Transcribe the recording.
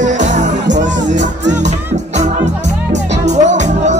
Positive.